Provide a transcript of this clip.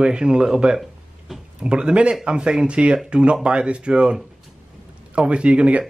A little bit. But at the minute, I'm saying to you, do not buy this drone. Obviously, you're going to get